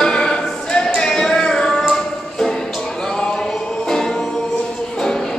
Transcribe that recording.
Alone.